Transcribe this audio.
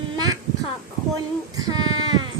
มะขอบคุณค่ะ